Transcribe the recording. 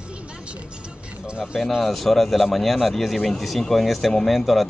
Son apenas horas de la mañana, 10:25 en este momento. La